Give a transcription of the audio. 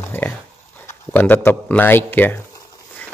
Ya. Bukan tetap naik ya.